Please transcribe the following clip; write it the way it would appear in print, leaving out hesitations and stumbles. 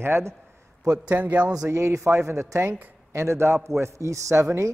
Had put 10 gallons of E85 in the tank, ended up with E70.